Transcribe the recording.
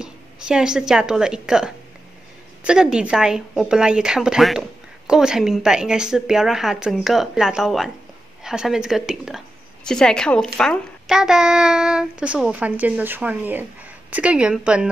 现在是加多了一个。这个 design 我本来也看不太懂，过后我才明白，应该是不要让它整个拉到完，它上面这个顶的。接下来看我房，哒哒，这是我房间的窗帘。这个原本呢。